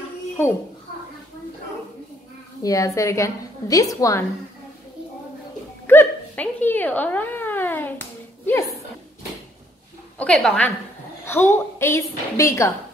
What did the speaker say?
Who? Yeah, say it again. This one. Good. Thank you. All right. Yes. Okay, Bảo An. Who is bigger?